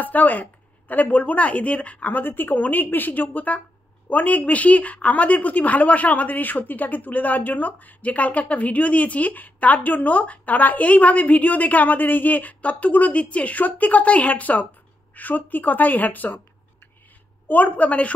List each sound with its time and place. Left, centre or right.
0.0 s a woman's voice: left
17.5 s a woman's voice: left